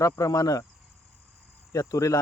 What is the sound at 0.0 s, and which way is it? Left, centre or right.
Speech, left.